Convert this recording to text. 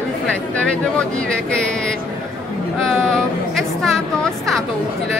Riflettere, devo dire che è stato utile.